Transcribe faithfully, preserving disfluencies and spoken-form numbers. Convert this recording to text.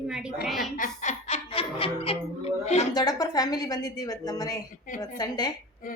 ಮಾಡಿ ಫ್ರೆಂಡ್ಸ್. ನಮ್ಮ ದೊಡ್ಡಪ್ಪರ ಫ್ಯಾಮಿಲಿ ಬಂದಿದ್ದು ಇವತ್ತು ನಮ್ಮ ಮನೆ. ಇವತ್ತು ಸಂಡೇ.